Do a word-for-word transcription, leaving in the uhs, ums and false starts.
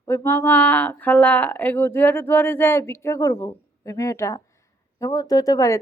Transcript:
ওই মামা খালা এগো দুয়ারে দুয়ারে যায় ভিক্ষা করবো ওই মেয়েটা, এমন তো হতে পারে।